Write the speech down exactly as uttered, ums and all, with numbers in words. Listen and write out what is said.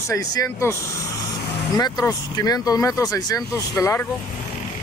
seiscientos metros, quinientos metros, seiscientos de largo.